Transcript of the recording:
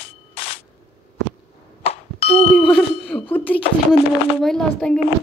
तू भी मार, वो तेरी कितने बंदे मार भाई लास्ट टाइम।